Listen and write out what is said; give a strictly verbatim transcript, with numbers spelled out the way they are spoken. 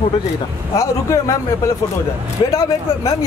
Photo चाहिए था। हाँ रुको मैम, पहले फोटो हो जाए। वेट आप, वेट मैम।